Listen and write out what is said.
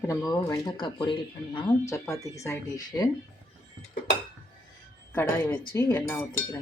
இப்போ நம்ம வெண்டைக்காய் பொரியல் பண்ணலாம். சப்பாத்திக்கு சைட் டிஷ்ஷு. கடாயை வச்சு எண்ணெய் ஊற்றிக்கிறேன்.